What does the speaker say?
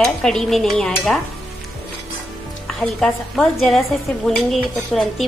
कढ़ी में नहीं आएगा। हल्का सा बस जरा से इसे भूनेंगे तो तुरंत ही।